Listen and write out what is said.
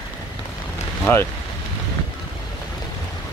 هاي.